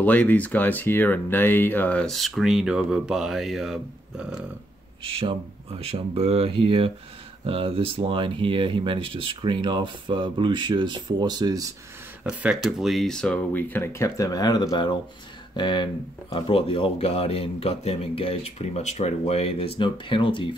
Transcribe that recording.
Delay these guys here, and Ney screened over by Chambert here. This line here, he managed to screen off Blucher's forces effectively, so we kind of kept them out of the battle. And I brought the old guard in, got them engaged pretty much straight away. There's no penalty.